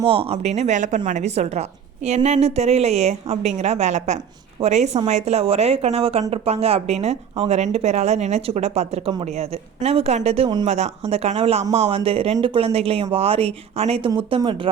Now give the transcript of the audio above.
அப்படின்னு வேலப்பன் மனைவி சொல்கிறா. என்னன்னு தெரியலையே அப்படிங்கிறா வேலப்பன். ஒரே சமயத்தில் ஒரே கனவை கண்டிருப்பாங்க அப்படின்னு அவங்க ரெண்டு பேரால் நினச்சி கூட பார்த்துருக்க முடியாது. கனவு கண்டது உண்மைதான். அந்த கனவுல அம்மா வந்து ரெண்டு குழந்தைகளையும் வாரி அனைத்து முத்தமிடுறா.